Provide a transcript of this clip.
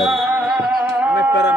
Ame.